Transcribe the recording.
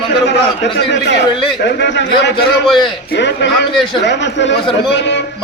అందరూ కూడా ప్రతి ఇంటికి వెళ్ళి రేపు జరగబోయే నామినేషన్ కోసము.